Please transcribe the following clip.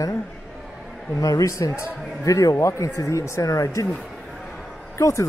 In my recent video walking through the Eaton Centre, I didn't go through